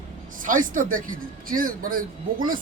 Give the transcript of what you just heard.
সাইজটা দেখিয়ে দিই, মানে বগলের।